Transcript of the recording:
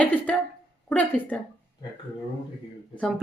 आहे पिस्ता? कुठे आहे पिस्ता? पॅक करून टाकी. संपला.